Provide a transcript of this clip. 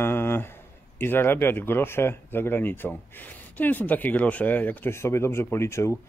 I zarabiać grosze za granicą. To nie są takie grosze, jak ktoś sobie dobrze policzył.